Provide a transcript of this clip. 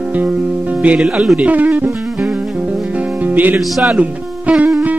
Beelel Alluɗe, Beelel Saalum.